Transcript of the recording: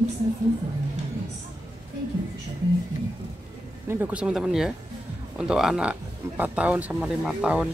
Ini bagus teman-teman ya. Untuk anak 4 tahun sama 5 tahun.